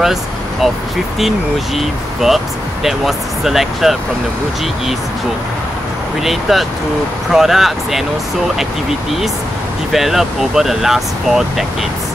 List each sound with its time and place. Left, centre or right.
0.0 s speech: centre
1.8 s speech: centre
6.5 s speech: centre
9.9 s speech: centre